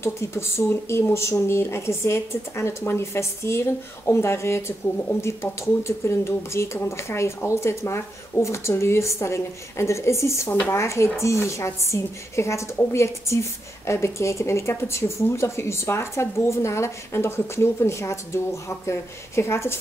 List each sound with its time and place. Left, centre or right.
0.0 s a woman's voice: left